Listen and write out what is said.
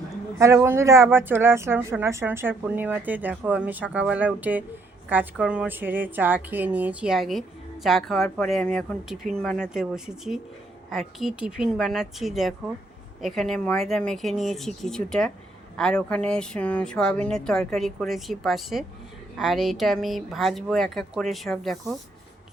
Hello বন্ধুরা, আবার চলে আসলাম সোনার সংসার পূর্ণিমাতে। দেখো, আমি সকালবেলা উঠে কাজকর্ম সেরে চা খেয়ে নিয়েছি আগে। চা খাওয়ার পরে আমি এখন টিফিন বানাতে বসেছি। আর কি টিফিন বানাচ্ছি দেখো, এখানে ময়দা মেখে নিয়েছি কিছুটা, আর ওখানে সয়াবিনের তরকারি করেছি পাশে। আর এইটা আমি ভাজবো এক এক করে সব। দেখো।